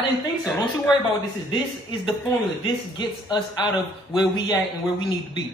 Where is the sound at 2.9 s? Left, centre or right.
Centre.